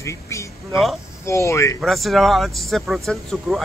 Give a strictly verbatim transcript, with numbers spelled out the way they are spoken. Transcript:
Vypít? No. Fuj. Ona si dala ale třicet procent cukru.